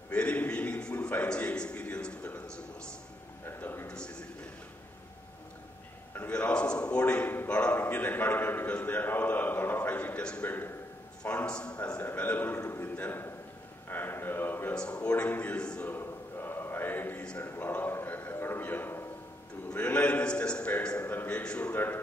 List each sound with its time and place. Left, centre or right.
0.1 s a man's voice: centre
3.4 s a man's voice: left
6.1 s a man's voice: centre
14.7 s a man's voice: centre
15.9 s choir: left
17.4 s a sound: left
19.7 s a man's voice: centre